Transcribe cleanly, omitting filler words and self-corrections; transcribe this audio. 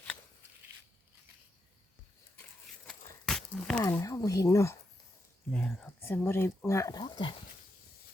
บ้านเฮาบ่เห็นเนาะ แม่นครับ สันบ่ได้งะดอกจ้ะ